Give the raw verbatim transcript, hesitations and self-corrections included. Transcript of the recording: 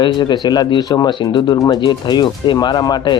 કહ્યું છે કે છેલ્લા દિવસોમાં સિંધુદુર્ગમાં જે થયું તે મારા માટે.